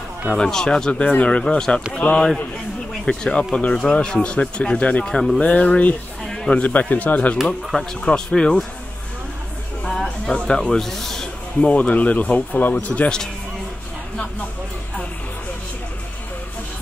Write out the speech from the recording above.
Alan Shazard there in the reverse out to Clive. Picks it up on the reverse and slips it to Danny Camilleri. Runs it back inside, has a look, cracks across field. But that was more than a little hopeful, I would suggest.